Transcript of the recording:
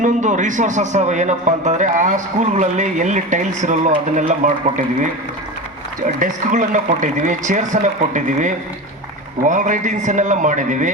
ಇನ್ನೊಂದು ರಿಸೋರ್ಸಸ್ ಏನಪ್ಪ ಅಂತಂದರೆ, ಆ ಸ್ಕೂಲ್ಗಳಲ್ಲಿ ಎಲ್ಲಿ ಟೈಲ್ಸ್ ಇರಲ್ಲೋ ಅದನ್ನೆಲ್ಲ ಮಾಡಿಕೊಟ್ಟಿದ್ವಿ, ಡೆಸ್ಕ್ಗಳನ್ನು ಕೊಟ್ಟಿದ್ದೀವಿ, ಚೇರ್ಸನ್ನು ಕೊಟ್ಟಿದ್ದೀವಿ, ವಾಲ್ ರೈಟಿಂಗ್ಸನ್ನೆಲ್ಲ ಮಾಡಿದ್ದೀವಿ.